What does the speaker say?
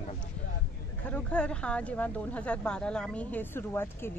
खरोखर हा जेव्हा 2012ला आम्ही हे सुरुवात केली.